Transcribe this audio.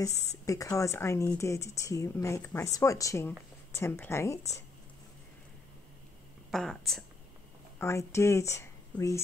Because I needed to make my swatching template, but I did